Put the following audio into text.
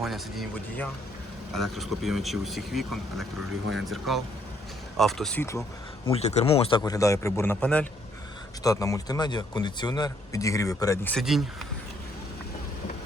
Сидінь водія, електросклопідіймачі усіх вікон, електрорегулювання дзеркал, автосвітло, мультикермо, ось так виглядає приборна панель, штатна мультимедіа, кондиціонер, підігріви передніх сидінь.